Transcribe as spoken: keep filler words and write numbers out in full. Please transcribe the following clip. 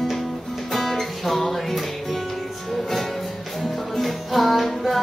แต่ขอให้ไม่มีเธอ ตอนที่ผ่านมา